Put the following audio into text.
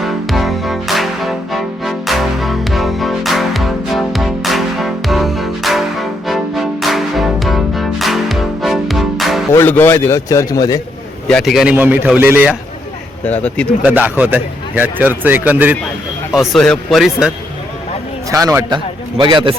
Old Goa दिलं चर्चमध्ये, या ठिकाणी मम्मी ठेवलेली या. तर आता ती तुमका दाखवत आहे. ह्या चर्चचं एकंदरीत असो हे परिसर छान वाटतं. बघा आता.